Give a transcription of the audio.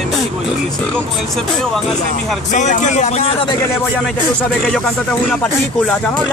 Enemigos, y si sigo con el cepeo van a ser mis arqueros. Mira, mira, cada vez que le voy a meter, tú sabes que yo canto esto es una partícula. Están hablando.